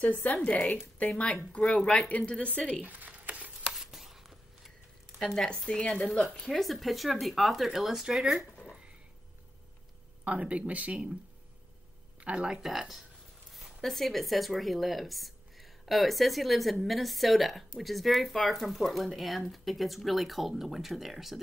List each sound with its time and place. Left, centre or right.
0.1 s a woman's voice: left
2.8 s a sound: right
3.7 s a sound: centre
5.3 s a woman's voice: centre
6.5 s speech: centre
8.6 s a sound: centre
10.2 s speech: right
12.2 s speech: right
12.6 s speech: centre